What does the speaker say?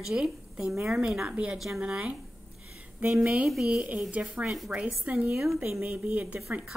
They may or may not be a Gemini. They may be a different race than you. They may be a different